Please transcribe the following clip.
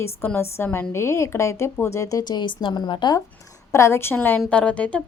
తీసుకొని వస్తామండి. ఇక్కడైతే పూజ అయితే చేయిస్తున్నాం అనమాట. ప్రదక్షిణలు అయిన తర్వాత అయితే.